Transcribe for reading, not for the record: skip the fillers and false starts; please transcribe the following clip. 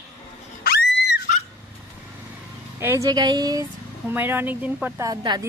এই যে গাইস, হুমায়রা অনেকদিন পর তার দাদি।